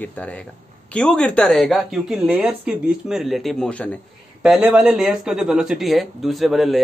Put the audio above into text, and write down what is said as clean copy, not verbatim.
गिरता रहेगा। क्यों गिरता रहेगा? क्योंकि लेयर्स के बीच में रिलेटिव मोशन है। पहले वाले लेयर्स का जो वेलोसिटी है दूसरे वाले।